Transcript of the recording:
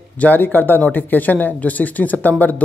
जारी करदा नोटिफिकेशन है, जो 16 सितंबर।